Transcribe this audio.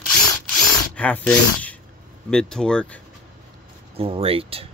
Half inch, mid torque, great.